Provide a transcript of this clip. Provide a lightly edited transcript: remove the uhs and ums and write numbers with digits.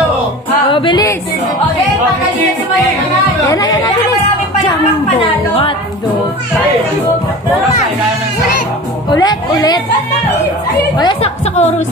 Oh, bilis. Okay, magaling na sumayaw naman. Yan na, yan na, bilis. Jumbo hotdog. Ulit, ulit. Kaya sa chorus.